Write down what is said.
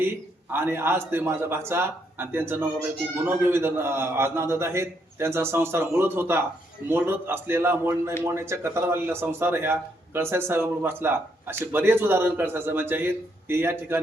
आणि आज ते माझा भाचा आणि त्यांचं नवरा बायको गुणोगोविंद आज नांदत आहेत. त्यांचा संसार मोडत होता, मोडत असलेला, मोडण्याच्या कतारात आलेला संसार ह्या कळसाई साहेबांमुळे वाचला. असे बरेच उदाहरण कळसाई साहेबांचे आहेत की या ठिकाणी.